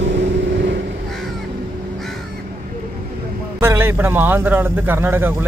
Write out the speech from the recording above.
நண்பர்களே, இப்போ நம்ம ஆந்திராவிலேருந்து கர்நாடகாக்குள்ளே